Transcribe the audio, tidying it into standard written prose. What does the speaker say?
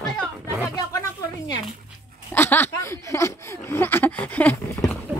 Kayo, lalagyan ko ng chlorine yan.